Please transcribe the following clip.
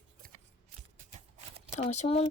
장식문.